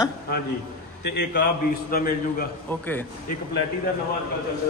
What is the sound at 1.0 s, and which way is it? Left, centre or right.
A man's voice, left.